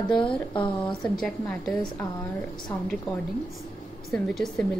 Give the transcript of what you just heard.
Other subject matters are sound recordings, which is similar.